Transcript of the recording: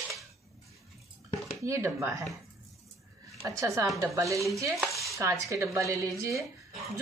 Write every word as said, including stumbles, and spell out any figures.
ये डब्बा है, अच्छा सा आप डब्बा ले लीजिए, कांच के डब्बा ले लीजिए।